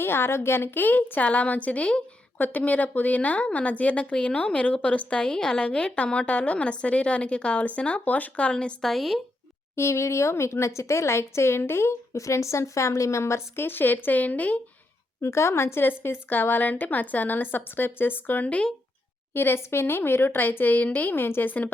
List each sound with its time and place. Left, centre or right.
0.0 s a woman's voice: left; by 8.8 s centre
8.8 s speech: centre
9.7 s speech: left
13.6 s a woman's voice: left
15.2 s a woman's voice: left
18.4 s a woman's voice: left
19.3 s a woman's voice: left